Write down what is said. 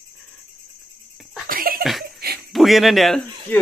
पुगेन नि यार।